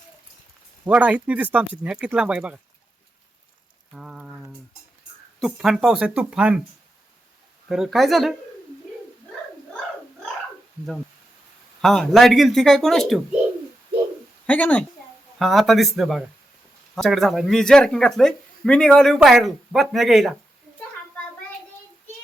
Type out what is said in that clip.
वडा इथनी दिसतो आमच्या इथनी. किती लांब आहे बघा. हा, तुफान पाऊस आहे तुफान. तर काय झालं जाऊन? हा, लाईट गेली ती काय कोणाच ठेव आहे का नाही? हा, आता दिसलं बघा आमच्याकडे झाला. मी जर्किंग घातलंय, मी निघालो बाहेर बातम्या घ्यायला.